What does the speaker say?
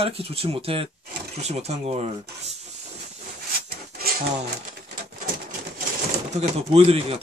이렇게 좋지 못한 걸, 어떻게 더 보여드리기가.